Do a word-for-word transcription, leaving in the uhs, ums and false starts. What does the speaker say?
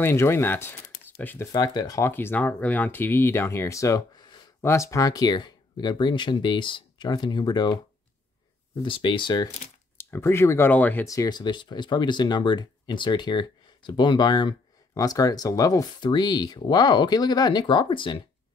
Really enjoying that, especially the fact that hockey's not really on T V down here. So last pack here, we got Brayden Schenn base, Jonathan Huberdeau, the spacer. I'm pretty sure we got all our hits here, so this is probably just a numbered insert here. So Bowen Byram, last card, it's a level three. Wow, okay, look at that, Nick Robertson.